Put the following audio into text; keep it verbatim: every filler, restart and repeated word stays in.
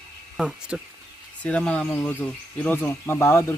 శ్రీరామనామం రోజు ఈరోజు మా బావ.